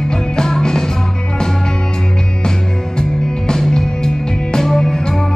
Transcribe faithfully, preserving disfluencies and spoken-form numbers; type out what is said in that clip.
But down my heart.